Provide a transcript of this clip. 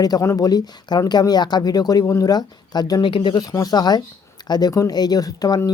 তখনও বলি, কারণ কি আমি একা ভিডিও করি বন্ধুরা, তার জন্য কিন্তু একটু সমস্যা হয়। আর দেখুন এই যে ওষুধটা আমার।